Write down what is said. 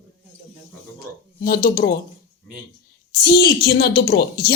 На добро. На добро. Мінь. Тільки на добро.